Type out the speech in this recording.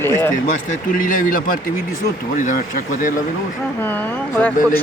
Queste basta che tu gli levi la parte qui di sotto, poi gli dai una sciacquatella veloce. Sono Eccoci. belle.